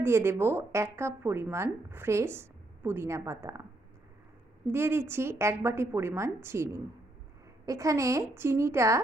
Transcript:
দিয়ে দেব 1 কাপ পরিমাণ ফ্রেশ পুদিনা পাতা। দিয়ে দিচ্ছি 1 বাটি পরিমাণ চিনি। এখানে চিনিটা